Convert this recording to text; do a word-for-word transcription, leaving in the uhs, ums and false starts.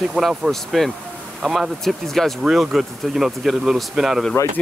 Take one out for a spin. I might have to tip these guys real good to, to you know, to get a little spin out of it, right?